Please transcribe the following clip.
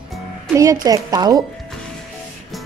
呢一隻豆。